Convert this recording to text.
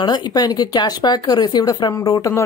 ഇപ്പൊ എനിക്ക് cash back received from Route എന്ന്.